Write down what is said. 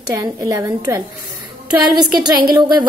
10 11 12, 12 इसके ट्रायंगल हो गए।